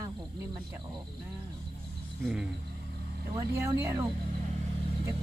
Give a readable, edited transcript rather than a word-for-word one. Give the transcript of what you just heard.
56นี่มันจะออกนะ อืม แต่ว่าเดียวเนี่ยลูก จะ